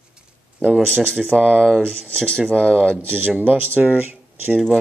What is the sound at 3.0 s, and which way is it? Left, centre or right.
Speech, right.